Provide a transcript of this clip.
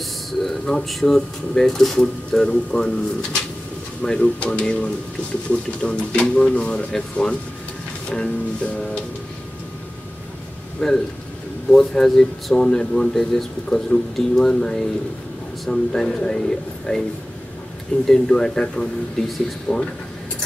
Not sure where to put the rook on my rook on a1, to put it on d1 or f1, and well, both has its own advantages, because rook d1, I sometimes I intend to attack on d6 pawn.